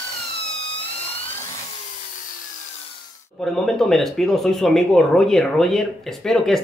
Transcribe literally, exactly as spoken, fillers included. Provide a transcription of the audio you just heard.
Por el momento me despido, soy su amigo Roger Roger. Espero que este